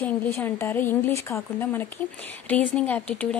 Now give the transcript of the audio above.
English అంటారు. English కాకుండా మనకి రీజనింగ్ యాప్టిట్యూడ్.